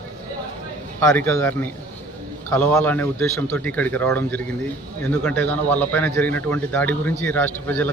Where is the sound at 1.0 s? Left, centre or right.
Centre.